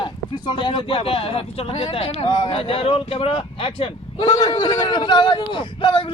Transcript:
Roll camera action.